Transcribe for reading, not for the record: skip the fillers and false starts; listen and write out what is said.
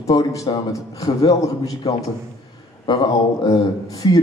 Podium staan met geweldige muzikanten, waar we al 4.